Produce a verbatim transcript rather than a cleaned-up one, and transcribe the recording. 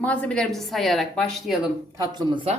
Malzemelerimizi sayarak başlayalım tatlımıza.